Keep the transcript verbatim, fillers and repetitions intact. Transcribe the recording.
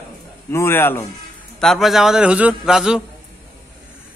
নূরে আলম। তারপরে যে আমাদের হুজুর রাজু।